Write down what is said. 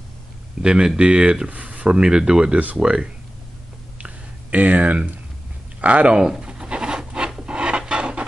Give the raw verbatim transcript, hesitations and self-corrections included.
than it did for me to do it this way. And I don't.